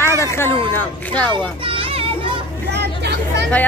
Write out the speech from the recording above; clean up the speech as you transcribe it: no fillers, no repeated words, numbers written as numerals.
دخلونا خاوة. هاي.